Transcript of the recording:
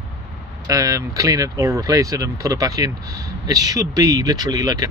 Clean it or replace it and put it back in. It should be literally like a